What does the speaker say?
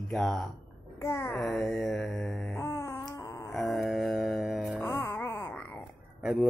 Ga.